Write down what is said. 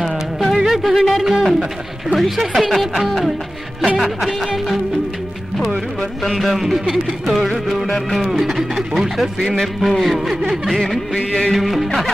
തൊഴുതുണർന്നു ഉഷസിനെ പോൽ എൻ പ്രിയനും. ഒരു വസന്തം തൊഴുതുണർന്നു ഉഷസിനെ പോൽ എൻ പ്രിയയും.